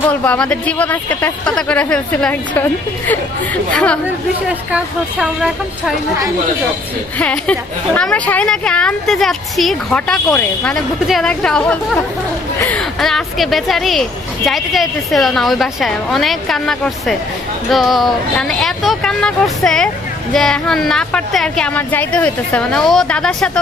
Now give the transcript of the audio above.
বলবো, আমাদের জীবন আজকে তেজপাতা করে ফেলছিল একজন। আমাদের বিশেষ কাজ হচ্ছে আমরা এখন সারিনাকে নিতে যাচ্ছি। হ্যাঁ, আমরা শারিনাকে আনতে যাচ্ছি ঘটা করে, মানে বুঝেন একটা অবস্থা। মানে আজকে বেচারি যাইতে চাইতেছিল না ওই বাসায়, অনেক কান্না করছে। তো মানে এত কান্না করছে যে এখন না পারতে আর কি আমার যাইতে হইতেছে। মানে ও দাদার সাথে।